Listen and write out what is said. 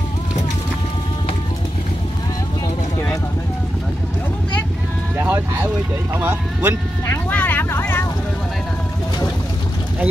Dạ thôi thả luôn chị. Không hả? Quỳnh. Nặng quá làm nổi đâu.